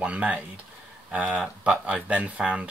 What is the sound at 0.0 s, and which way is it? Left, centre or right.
Speech, right.